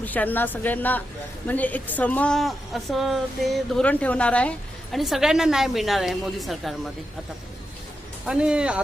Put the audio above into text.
पुरुषांना सगळ्यांना म्हणजे एक सम असं ते धोरण ठेवणार आहे आणि सगळ्यांना न्याय मिळणार आहे मोदी सरकारमध्ये आता. आणि.